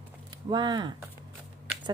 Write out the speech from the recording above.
ว่า